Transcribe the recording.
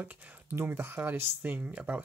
Normally the hardest thing about